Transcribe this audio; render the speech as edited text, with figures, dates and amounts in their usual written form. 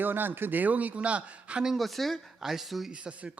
예언한 그 내용이구나 하는 것을 알 수 있었을.